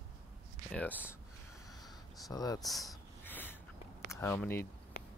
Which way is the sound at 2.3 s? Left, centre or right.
Centre.